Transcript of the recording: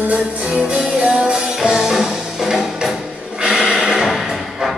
Material girl.